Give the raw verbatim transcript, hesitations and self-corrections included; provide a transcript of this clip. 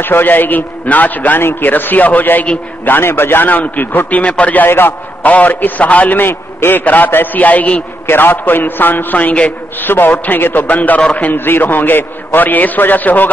हो जाएगी, नाच गाने की रसिया हो जाएगी, गाने बजाना उनकी घुट्टी में पड़ जाएगा। और इस हाल में एक रात ऐसी आएगी कि रात को इंसान सोएंगे, सुबह उठेंगे तो बंदर और खिंजीर होंगे। और ये इस वजह से होगा।